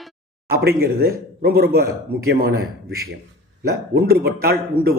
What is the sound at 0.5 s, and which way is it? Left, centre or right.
A man's voice, right.